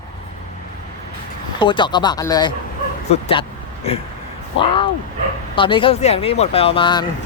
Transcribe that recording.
โอ้เจาะกระบะกันเลย สุดจัด ว้าว ตอนนี้เครื่องเสียงนี่หมดไปประมาณ